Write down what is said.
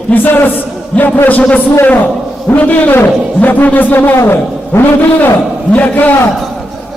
І зараз я прошу до слова людину, яку не зламали, людину, яка